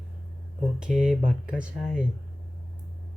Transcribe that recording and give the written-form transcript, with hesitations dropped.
โอเค บอทก็ใช่